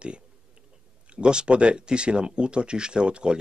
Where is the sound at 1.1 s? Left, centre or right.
Right.